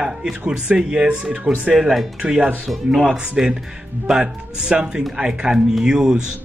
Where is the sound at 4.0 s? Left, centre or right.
Right.